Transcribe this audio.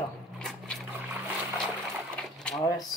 Olha.